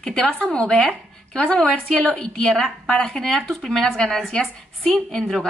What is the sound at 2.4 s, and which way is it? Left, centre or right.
A woman's voice, centre.